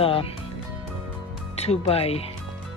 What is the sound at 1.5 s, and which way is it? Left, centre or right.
Speech, centre.